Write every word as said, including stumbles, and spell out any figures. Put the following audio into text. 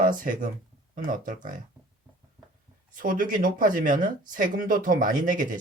세금은 어떨까요? 소득이 높아지면은 세금도 더 많이 내게 되죠.